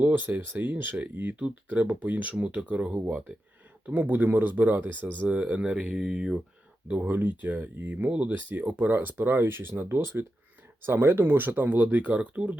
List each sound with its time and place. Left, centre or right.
0.1 s speech: right
2.6 s speech: centre; by 5.0 s right
5.3 s speech: right; by 6.3 s centre
7.0 s speech: right